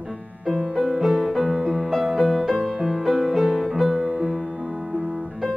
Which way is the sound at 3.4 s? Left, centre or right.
Centre.